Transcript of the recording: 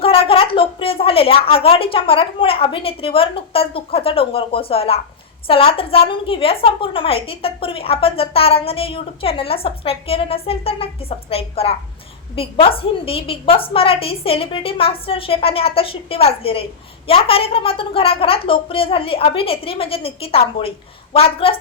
घराघरात लोकप्रिय झालेल्या आघाडीच्या मराठमोळ्या अभिनेत्रीवर नुकताच दुःखाचा डोंगर कोसळला. चला तर जाणून घेऊया संपूर्ण माहिती. तत्पूर्वी आपण जर तारांगण या यूट्यूब चॅनलला सबस्क्राईब केलं नसेल तर नक्की सबस्क्राईब करा. Big boss Hindi, big boss Marathi, celebrity master chef आणि आता शिट्टी वाजली रे या कार्यक्रमातून घराघरात लोकप्रिय झालेली अभिनेत्री म्हणजे निक्की तांबोळी. वादग्रस्त.